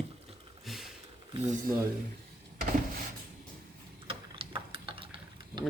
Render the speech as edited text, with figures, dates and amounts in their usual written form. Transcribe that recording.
Не знаю.